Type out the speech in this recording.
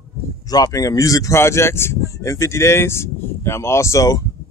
Dropping a music project in 50 days, and I'm also